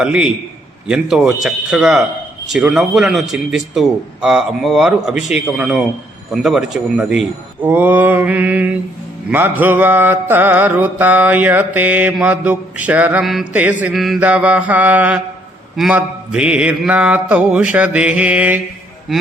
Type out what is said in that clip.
తల్లి ఎంతో చక్కగా చిరునవ్వులను చిందిస్తూ ఆ అమ్మవారు అభిషేకములను పొందవరిచి ఉన్నది. ఓం మధువాతారుతాయతే మధుక్షరం తే సింధవః మద్వీర్నాతౌషధిః.